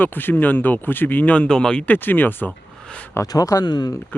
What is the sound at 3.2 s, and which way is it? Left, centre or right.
Speech, left.